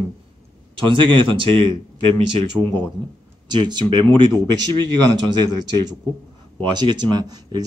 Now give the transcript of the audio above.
전 세계에선 제일 램이 제일 좋은 거거든요. 지금 메모리도 512기가는 전 세계에서 제일 좋고, 뭐 아시겠지만 LG